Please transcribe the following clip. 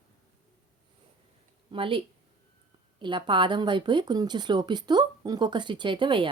మళ్ళీ ఇలా పాదం వైపు కొంచెం స్లోప్ ఇస్తూ ఇంకొక స్టిచ్ అయితే వేయాలి.